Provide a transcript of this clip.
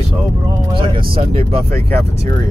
Soap and all that. It's like a Sunday buffet cafeteria.